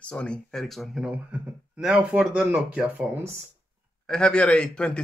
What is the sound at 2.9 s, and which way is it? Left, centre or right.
Speech, right.